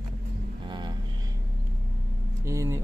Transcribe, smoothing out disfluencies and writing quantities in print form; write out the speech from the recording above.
Nah, ini.